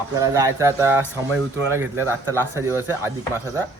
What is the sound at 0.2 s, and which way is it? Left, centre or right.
Speech, centre.